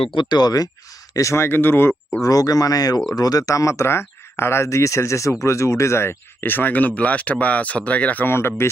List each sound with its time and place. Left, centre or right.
0.1 s speech: left
1.1 s speech: left
2.2 s speech: left